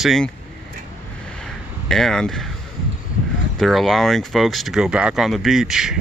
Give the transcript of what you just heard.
And they're allowing folks to go back on the beach.